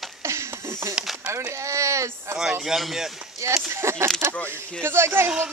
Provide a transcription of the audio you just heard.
Own it. Yes. All right, you got them yet? Yes. You just brought your kids. Because I can't hold.